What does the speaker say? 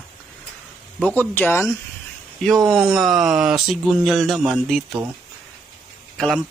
Bukod dyan, yung sigunyal naman dito,